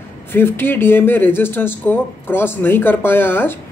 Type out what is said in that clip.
50 DMA resistance को cross नहीं कर पाया आज।